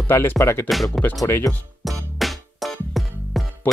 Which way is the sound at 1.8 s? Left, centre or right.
Centre.